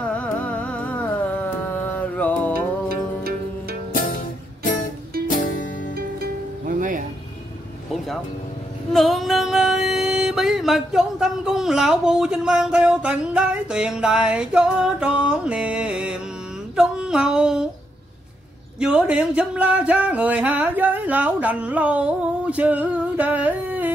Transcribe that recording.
Rồi. Mấy mấy à? 46. Nương nương ơi, bí mật chốn thâm cung, lão phu xin mang theo tận đáy tuyền đài cho trọn niềm trung hậu. Giữa điện xâm la xa người hạ giới, lão đành lâu sự để.